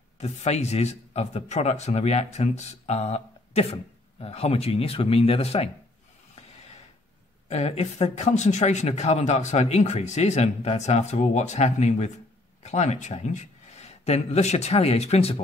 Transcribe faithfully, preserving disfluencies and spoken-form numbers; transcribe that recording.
The phases of the products and the reactants are different. Uh, homogeneous would mean they're the same. Uh, if the concentration of carbon dioxide increases, and that's after all what's happening with climate change, then Le Chatelier's principle